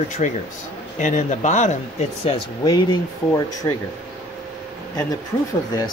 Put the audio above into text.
Triggers. And in the bottom, it says waiting for trigger. And the proof of this